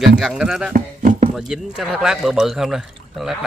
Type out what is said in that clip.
Gần gần cái đó đó mà dính cái thác lát bự bự không nè, thác lát.